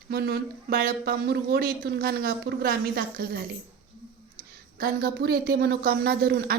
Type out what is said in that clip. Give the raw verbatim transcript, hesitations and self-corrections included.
म्हणून बाळप्पा मुरगोड येथून गाणगापूर ग्रामी दाखल झाले. गाणगापूर येथे मनोकामना धरून.